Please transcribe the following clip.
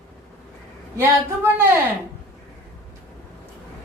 என் அக்கு பொண்ணு.